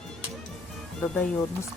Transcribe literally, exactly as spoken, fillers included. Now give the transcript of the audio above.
Додаю одну.